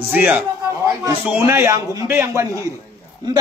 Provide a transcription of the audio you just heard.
Zia. Nsuuna yangu, mbe yangu anihire. Mbe.